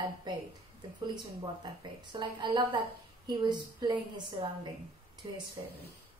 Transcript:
That bait. The policeman bought that bait. So like, I love that he was playing his surrounding to his favor.